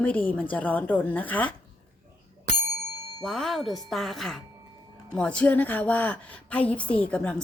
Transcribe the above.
ไม่ดีมันจะร้อนรนนะคะ ว้าว The Star ค่ะ หมอเชื่อนะคะว่าไพ่ยิปซีกำลัง